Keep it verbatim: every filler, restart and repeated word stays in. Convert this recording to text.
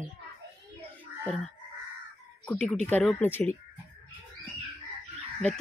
பாருங்க, குட்டி குட்டி கருவேப்பிலை செடி. வெத்த.